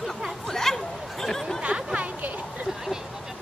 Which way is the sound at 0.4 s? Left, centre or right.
Centre.